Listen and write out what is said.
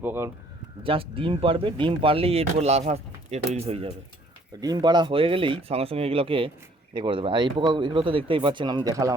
পোকা জাস্ট ডিম পারবে, ডিম পারলেই এরপর লার্ভা এ তৈরি হয়ে যাবে। তো ডিম পাড়া হয়ে গেলেই সঙ্গে সঙ্গে এগুলোকে এ করে দেবে। আর এই পোকা এগুলো তো দেখতেই পাচ্ছেন, আমি দেখালাম।